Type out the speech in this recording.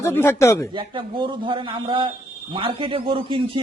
সচেতন থাকতে হবে। যে একটা গরু ধরেন আমরা মার্কেটে গরু কিনছি।